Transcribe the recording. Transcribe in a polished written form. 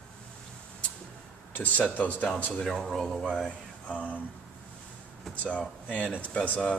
To set those down so they don't roll away. And it's Bessa.